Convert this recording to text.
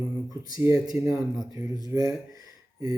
Kutsiyetini anlatıyoruz ve